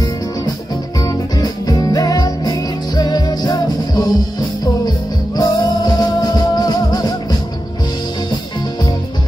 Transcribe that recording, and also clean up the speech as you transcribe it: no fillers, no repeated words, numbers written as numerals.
If you let me treasure, oh, oh, oh.